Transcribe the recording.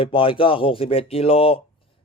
ปล่อยๆก็61 กิโล